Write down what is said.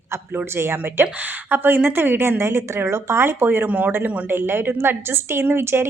Upload ചെയ്യാൻ പറ്റും. അപ്പോൾ ഇന്നത്തെ വീഡിയോ എന്തായാലും ഇത്രയേ ഉള്ളൂ. പാളിപ്പോയൊരു മോഡലും കൊണ്ട് എല്ലാവരും ഒന്ന് അഡ്ജസ്റ്റ് ചെയ്യുമെന്ന് വിചാരിക്കും.